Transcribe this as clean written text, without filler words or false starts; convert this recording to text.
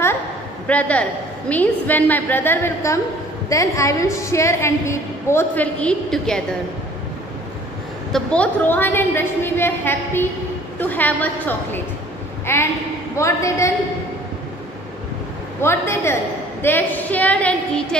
Her brother. Means when my brother will come, then I will share and we both will eat together. So both Rohan and Rashmi were happy to have a chocolate. And what they done? They shared and eaten.